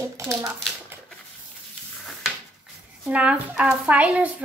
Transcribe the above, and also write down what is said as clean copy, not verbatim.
It came off. Now our file is